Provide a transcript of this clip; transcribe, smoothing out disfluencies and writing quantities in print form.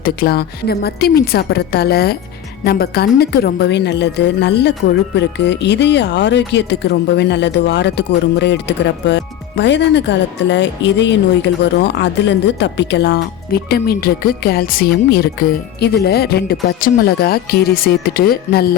எடுத்துக்கலாம். இந்த மத்தி மீன் சாப்பிட்றதால நம்ம கண்ணுக்கு ரொம்பவே நல்லது, நல்ல கொழுப்பு இருக்குது, இதய ஆரோக்கியத்துக்கு ரொம்பவே நல்லது. வாரத்துக்கு ஒரு முறை எடுத்துக்கிறப்ப வயதான காலத்தில் இதய நோய்கள் வரும், அதுலேருந்து தப்பிக்கலாம். விட்டமின் இருக்கு, கால்சியம் இருக்கு. இதில் 2 பச்சை மிளகாய் கீரி சேர்த்துட்டு நல்லா